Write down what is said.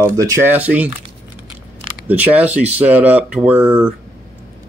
The chassis set up to where